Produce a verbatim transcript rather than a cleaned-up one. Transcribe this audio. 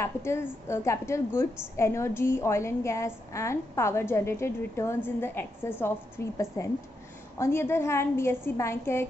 Capitals, uh, capital goods, energy, oil and gas and power generated returns in the excess of three percent. On the other hand, B S E Bankex